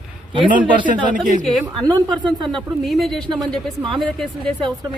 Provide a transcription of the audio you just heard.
Unknown persons అని. మీకు ఏం అన్నోన్ పర్సన్స్ అన్నప్పుడు మేమే చేసినామని చెప్పేసి మా మీద కేసులు చేసే అవసరం.